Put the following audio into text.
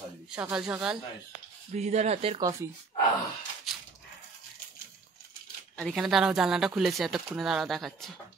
সকাল সকাল বিজুদার হাতের কফি। আর এখানে দাঁড়াও, জানলাটা খুলেছে এতক্ষণে, দাঁড়াও দেখাচ্ছে।